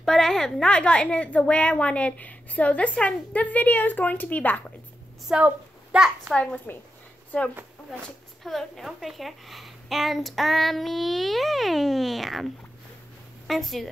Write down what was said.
But I have not gotten it the way I wanted, so this time the video is going to be backwards. So that's fine with me. So I'm going to take this pillow now right here, and yeah, let's do this.